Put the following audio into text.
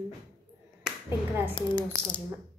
Pink Vaseline use कर रही हूँ मैं।